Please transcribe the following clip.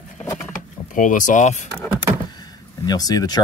I'll pull this off and you'll see the